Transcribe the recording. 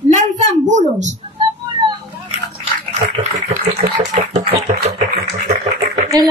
Lanzan bulos.